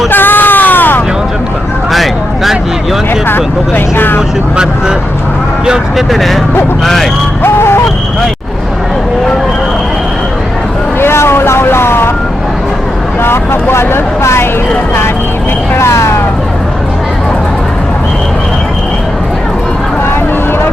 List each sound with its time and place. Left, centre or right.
0.1 s a sound: left
1.9 s vehicle: centre
3.9 s vehicle: left
5.6 s speech: centre
6.1 s speech: centre
7.4 s a sound: left
11.0 s vehicle: left
13.2 s vehicle: left
15.8 s vehicle: left